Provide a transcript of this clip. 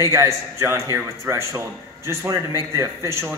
Hey guys, John here with Threshold. Just wanted to make the official